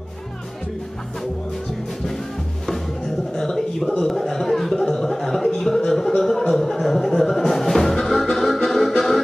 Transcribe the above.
2, 1, 2, 3.